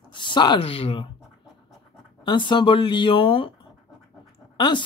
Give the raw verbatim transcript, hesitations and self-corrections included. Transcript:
Sage. Un symbole lion. Un